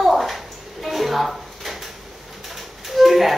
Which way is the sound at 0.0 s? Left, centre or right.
Centre.